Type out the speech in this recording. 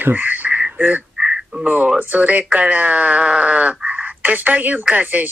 うん、もうそれからキャスパー・ユンカー選。